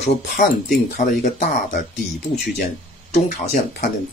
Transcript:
说判定它的一个大的底部区间，中长线判定。